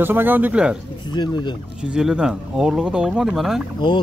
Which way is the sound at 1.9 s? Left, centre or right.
Centre.